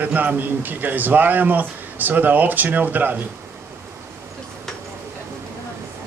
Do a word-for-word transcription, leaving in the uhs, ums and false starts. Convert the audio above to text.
Pred nami in ki ga izvajamo, seveda občine ob Dravi.